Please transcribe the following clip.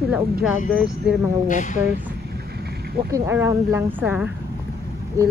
Sila og joggers dir, mga walkers. Walking around lang sa.